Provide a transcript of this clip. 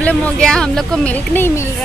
Problem हो गया, हम लोग को मिल्क नहीं मिल रहा।